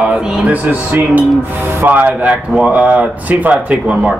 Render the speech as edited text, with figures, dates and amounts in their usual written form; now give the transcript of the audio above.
This is scene 5, act 1. Scene 5, take 1, mark.